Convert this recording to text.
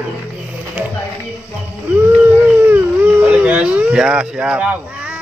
Balik, guys. Ya, siap.